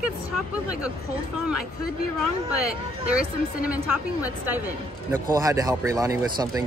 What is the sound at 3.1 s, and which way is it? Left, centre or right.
Speech, centre.